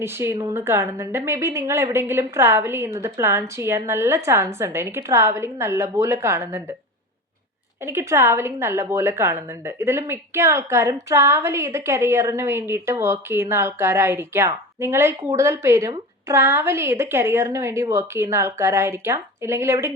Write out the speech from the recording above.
Finish ചെയ്യുന്നു എന്ന് കാണുന്നുണ്ട്. മേ ബി നിങ്ങൾ എവിടെയെങ്കിലും ട്രാവൽ ചെയ്യുന്നത് പ്ലാൻ ചെയ്യാൻ നല്ല ചാൻസ് ഉണ്ട്. എനിക്ക് ട്രാവലിംഗ് നല്ലപോലെ കാണുന്നുണ്ട്. എനിക്ക് ട്രാവലിംഗ് നല്ലപോലെ കാണുന്നുണ്ട്. ഇതിൽ മിക്ക ആൾക്കാരും ട്രാവൽ ചെയ്ത് കരിയറിന് വേണ്ടിയിട്ട് വർക്ക് ചെയ്യുന്ന ആൾക്കാരായിരിക്കാം. നിങ്ങളിൽ കൂടുതൽ പേരും ട്രാവൽ ചെയ്ത് കരിയറിന് വേണ്ടി വർക്ക് ചെയ്യുന്ന ആൾക്കാരായിരിക്കാം. ഇല്ലെങ്കിൽ എവിടെയെങ്കിലും.